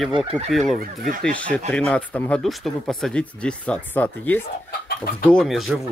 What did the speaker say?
Его купил в 2013 году, чтобы посадить здесь сад. Сад есть. В доме живут.